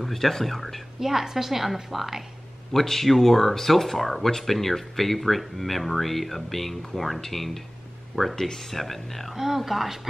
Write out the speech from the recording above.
It was definitely hard. Yeah, especially on the fly. So far, what's been your favorite memory of being quarantined? We're at day 7 now. Oh gosh.